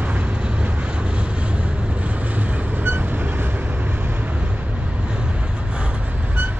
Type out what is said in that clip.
(no speech)